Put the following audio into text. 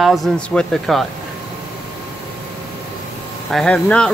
Thousandths with the cut. I have not